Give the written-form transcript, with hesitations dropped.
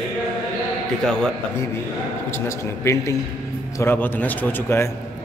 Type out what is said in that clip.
टिका हुआ, अभी भी कुछ नष्ट नहीं, पेंटिंग थोड़ा बहुत नष्ट हो चुका है।